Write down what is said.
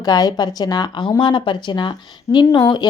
గాయపరిచిన, అవమానపరిచిన, నిన్ను.